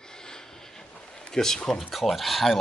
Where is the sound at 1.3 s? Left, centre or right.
Centre.